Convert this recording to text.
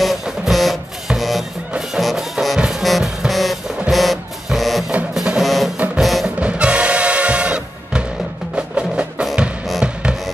(no speech)